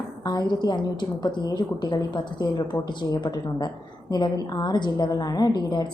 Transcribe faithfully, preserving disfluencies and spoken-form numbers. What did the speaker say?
ആയിരത്തി അഞ്ഞൂറ്റി മുപ്പത്തിയേഴ് കുട്ടികൾ ഈ പദ്ധതിയിൽ റിപ്പോർട്ട് ചെയ്യപ്പെട്ടിട്ടുണ്ട്. നിലവിൽ ആറ് ജില്ലകളിലാണ് ഡി ഡാറ്റ്സ്.